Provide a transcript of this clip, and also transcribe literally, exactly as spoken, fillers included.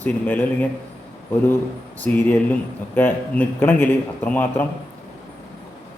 സിനിമയിലോ അല്ലെങ്കിൽ ഒരു സീരിയലിലും ഒക്കെ നിൽക്കണമെങ്കിൽ അത്രമാത്രം.